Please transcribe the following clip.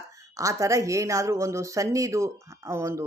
ಆ ಥರ ಏನಾದರೂ ಒಂದು ಸನ್ನಿದು ಒಂದು.